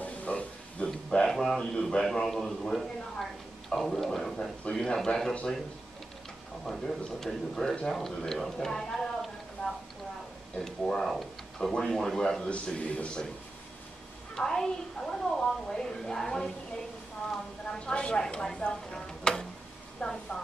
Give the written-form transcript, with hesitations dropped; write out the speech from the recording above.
The background, you do the backgrounds on it as well? In the harmony. Oh, really? Okay. So you have backup singers? Oh my goodness. Okay, you're very talented then. Okay. Yeah, I got it all done in about 4 hours. In 4 hours. So where do you want to go after this CD and this single? I want to go a long way with it. I want to keep making songs, and I'm trying to write for myself now. Some songs.